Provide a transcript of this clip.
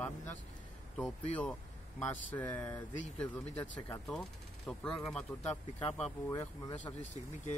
Άμυνας, το οποίο μας δίνει το 70% το πρόγραμμα το ΤΑΦΠΚ που έχουμε μέσα αυτή τη στιγμή και.